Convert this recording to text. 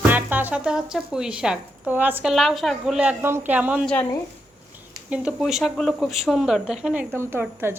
আর তার সাথে হচ্ছে পুঁই শাক। তো আজকে লাউ শাকগুলো একদম কেমন জানি, কিন্তু পুঁই শাকগুলো খুব সুন্দর, দেখেন একদম তরতাজা।